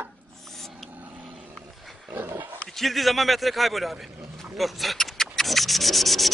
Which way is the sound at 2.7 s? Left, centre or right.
Centre.